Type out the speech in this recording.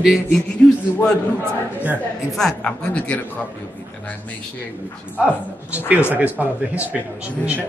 He used the word loot. Yeah. In fact, I'm going to get a copy of it and I may share it with you. Oh, it feels like it's part of the history now. It should be shared.